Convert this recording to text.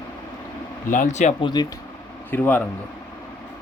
लालचे opposite हिरवा रंग.